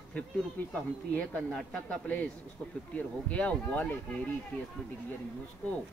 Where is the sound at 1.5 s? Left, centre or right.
Centre.